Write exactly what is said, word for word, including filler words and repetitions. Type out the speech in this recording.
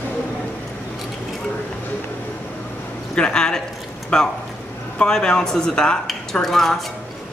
We're gonna add it about five ounces of that to our glass.